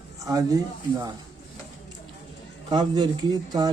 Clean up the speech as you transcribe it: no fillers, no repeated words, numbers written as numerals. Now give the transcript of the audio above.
আদি দা। কাবজের কি তা।